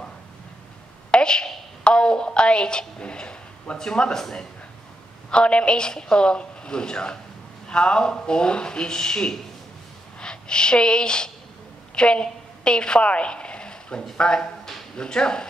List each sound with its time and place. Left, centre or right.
1.1 s a sound: left
1.9 s a woman's voice: left
5.3 s a woman's voice: left